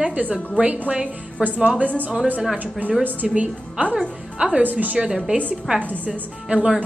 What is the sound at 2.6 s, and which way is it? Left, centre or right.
Speech, right.